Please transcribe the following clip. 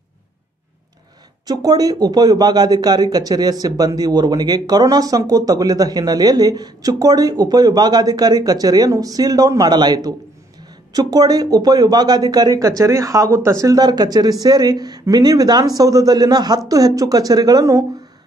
ಚಿಕ್ಕೋಡಿ ಉಪವಿಭಾಗಾಧಿಕಾರಿ ಕಚೇರಿಯ ಸಿಬ್ಬಂದಿ ಓರ್ವನಿಗೆ ಕೊರೋನಾ ಸೋಂಕು ತಗುಲಿದ ಹಿನ್ನೆಲೆಯಲ್ಲಿ ಚಿಕ್ಕೋಡಿ ಉಪವಿಭಾಗಾಧಿಕಾರಿ ಕಚೇರಿಯನ್ನು ಸೀಲ್ ಡೌನ್ ಮಾಡಲಾಯಿತು. ಚಿಕ್ಕೋಡಿ ಉಪವಿಭಾಗಾಧಿಕಾರಿ ಕಚೇರಿ ಹಾಗೂ ತಹಸೀಲ್ದಾರ್ ಕಚೇರಿ ಸೇರಿ ಮಿನಿ ವಿಧಾನಸೌಧದಲ್ಲಿನ 10 ಹೆಚ್ಚು ಕಚೇರಿಗಳನ್ನು.